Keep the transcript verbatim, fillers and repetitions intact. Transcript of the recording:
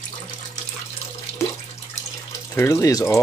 Turtley is all.